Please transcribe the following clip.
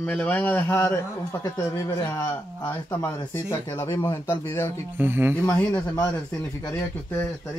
Me le vayan a dejar un paquete de víveres a esta madrecita que la vimos en tal video. Que, imagínese, madre, significaría que usted estaría.